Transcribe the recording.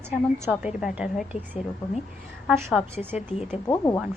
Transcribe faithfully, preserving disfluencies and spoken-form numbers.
যেমন চপের ব্যাটার হয় ঠিক সেরকমই। আর সবশেষে দিয়ে দেবো ওয়ান।